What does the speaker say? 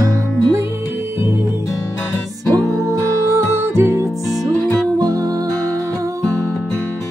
Сводит с ума.